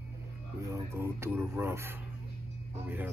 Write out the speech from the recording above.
We all go through the rough, but we have.